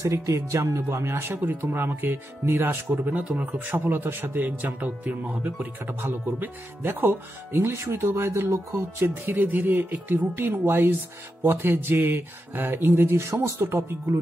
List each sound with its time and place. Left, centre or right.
0.0 s speech: right
3.6 s speech: right
13.6 s speech: right